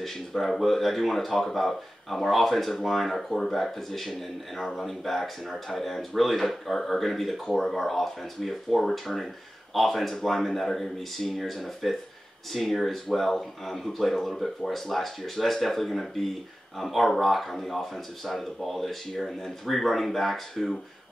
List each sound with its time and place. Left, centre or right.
0.0 s speech: centre